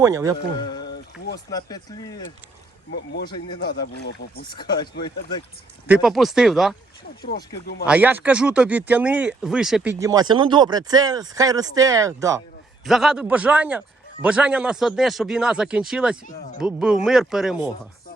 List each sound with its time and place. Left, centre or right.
0.0 s speech: centre
1.5 s speech: centre
2.9 s speech: left
3.2 s speech: centre
3.6 s speech: left
4.4 s speech: centre
5.9 s a man's voice: centre
7.3 s speech: left
7.9 s a man's voice: centre